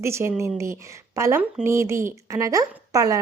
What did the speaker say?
చెందింది. ఫలం నీది అనగా.